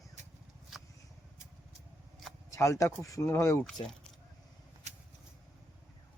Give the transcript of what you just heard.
ছালটা খুব সুন্দরভাবে উঠছে।